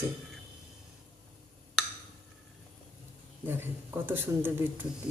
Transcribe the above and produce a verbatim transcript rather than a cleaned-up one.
দেখেন কত সুন্দর বিটরুট।